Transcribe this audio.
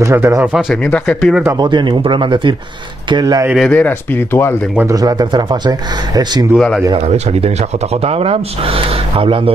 En la tercera fase, mientras que Spielberg tampoco tiene ningún problema en decir que la heredera espiritual de Encuentros en la tercera fase es sin duda La llegada. ¿Ves? Aquí tenéis a JJ Abrams hablando.